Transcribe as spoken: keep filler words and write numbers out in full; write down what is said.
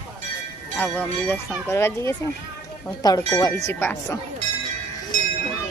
હવે અમે દર્શન કરવા જઈએ છીએ. તડકો આવી છે પાછો.